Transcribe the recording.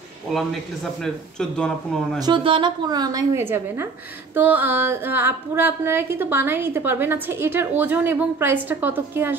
পলার necklace আপনার 14 আনা 15 আনা। 14 আনা 15 আনাই হয়ে যাবে না? তো আপুরা আপনারা কিন্তু বানাই নিতে পারবেন। আচ্ছা, এটার ওজন এবং প্রাইসটা কত কি আসবে?